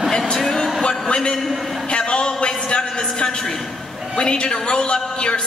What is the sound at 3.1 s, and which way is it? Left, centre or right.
A man's voice, left.